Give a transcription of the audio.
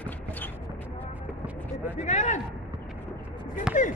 Bigayan!